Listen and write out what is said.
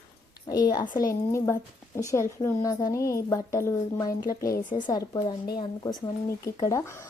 అసలు ఎన్ని షెల్ఫ్లు ఉన్నా కానీ బట్టలు మా ఇంట్లో ప్లేసే సరిపోదండి. అందుకోసమని మీకు ఇక్కడ.